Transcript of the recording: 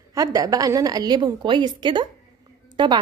هبدأ بقى ان أنا اقلبهم كويس كده. طبعا.